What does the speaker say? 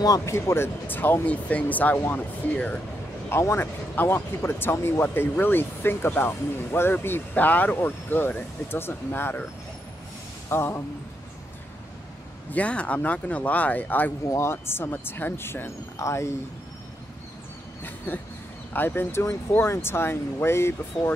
Want people to tell me things I want to hear. I want people to tell me what they really think about me, whether it be bad or good. It doesn't matter. Yeah, I'm not gonna lie. I want some attention. I've been doing quarantine way before.